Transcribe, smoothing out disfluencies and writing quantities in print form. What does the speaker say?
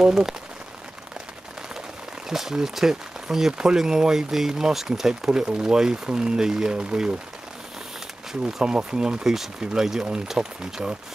Just as a tip, when you're pulling away the masking tape, pull it away from the wheel. It should all come off in one piece if you've laid it on top of each other.